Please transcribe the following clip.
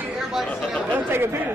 Everybody sit down. Let's take a picture.